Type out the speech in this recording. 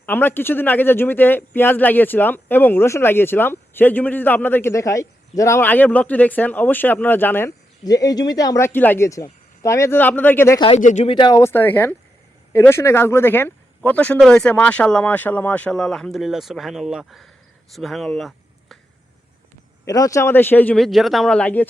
আমরা কিছুদিন আগে যে জমিতে পেঁয়াজ লাগিয়েছিলাম এবং রসুন লাগিয়েছিলাম, সেই জমিটি যদি আপনাদেরকে দেখাই, যারা আমার আগের ব্লগটি দেখছেন অবশ্যই আপনারা জানেন যে এই জমিতে আমরা কি লাগিয়েছিলাম। তো আমি যদি আপনাদেরকে দেখাই যে জমিটার অবস্থা দেখেন, এই রসুনের গাছগুলো দেখেন কত সুন্দর হয়েছে, মাশাআল্লাহ মাশাআল্লাহ মাশাআল্লাহ, আলহামদুলিল্লাহ, সুবহানাল্লাহ সুবহানাল্লাহ। এটা হচ্ছে আমাদের সেই জমি যেটাতে আমরা লাগিয়েছি।